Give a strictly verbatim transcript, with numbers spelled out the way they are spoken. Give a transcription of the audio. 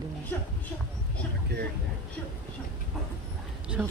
Kerkje. Zo.